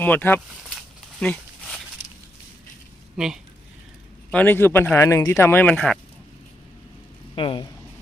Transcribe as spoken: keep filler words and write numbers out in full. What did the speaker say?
หมดครับ นี่ นี่ เพราะนี่คือปัญหาหนึ่งที่ทำให้มันหัก เออ